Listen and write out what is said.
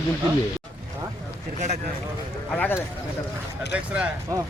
ಅದಾಗದೆ. ಅಧ್ಯಕ್ಷರ.